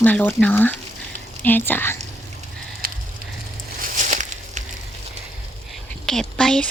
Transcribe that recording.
มารดเนาะ เนี่ยจ้ะ เก็บใบ